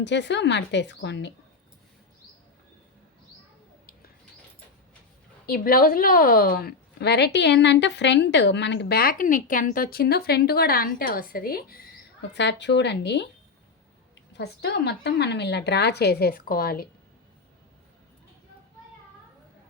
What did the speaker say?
Inches మడతేసుకోండి. ఈ బ్లౌజ్లో variety ఏంటంటే ఫ్రంట్ మనకి బ్యాక్ నెక్ ఎంత వచ్చిందో ఫ్రంట్ కూడా అంతే వస్తుంది. ఒకసారి చూడండి. ఫస్ట్ మొత్తం మనం ఇలా డ్రా చేసేసుకోవాలి.